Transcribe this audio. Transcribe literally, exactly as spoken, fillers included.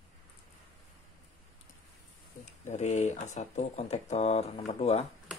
Dari A satu kontaktor nomor dua.